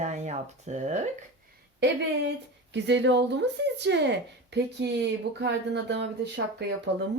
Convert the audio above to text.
Yaptık. Evet, güzel oldu mu sizce? Peki bu kardan adama bir de şapka yapalım mı?